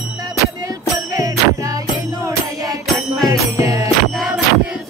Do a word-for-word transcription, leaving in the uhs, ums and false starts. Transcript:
பதில் சொல்வேனடா என்னுடைய கண்மணிய.